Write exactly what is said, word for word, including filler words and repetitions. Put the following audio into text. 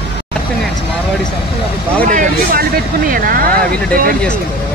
North Indians Marwadis అంటే వాళ్ళు బాగా డెకరేట్ వాళ్ళు పెట్టుకున్నాయేనా? వీళ్ళు డెకరేట్ చేసుకుంటారు.